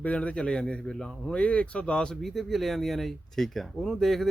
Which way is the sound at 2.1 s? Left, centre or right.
Centre.